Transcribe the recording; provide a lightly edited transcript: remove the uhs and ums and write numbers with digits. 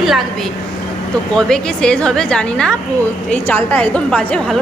লাগবে। তো কবে কি শেষ হবে জানি না। এই চালটা একদম বাজে, ভালো।